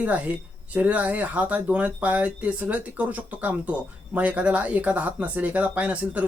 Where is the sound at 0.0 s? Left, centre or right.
Centre.